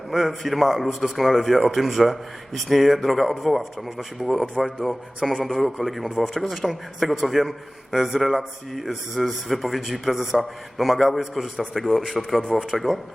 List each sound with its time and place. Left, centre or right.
0.1 s speech: centre
4.6 s speech: centre
5.2 s speech: centre
12.2 s speech: centre